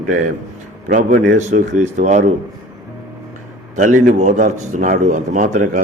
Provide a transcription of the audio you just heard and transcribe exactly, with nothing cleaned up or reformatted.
అంటే ప్రభు యేసు క్రీస్తు వారు తల్లిని ఓదార్చుతున్నాడు. అంత మాత్రమే కాదు.